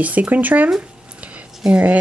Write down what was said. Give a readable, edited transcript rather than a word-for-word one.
Sequin trim. There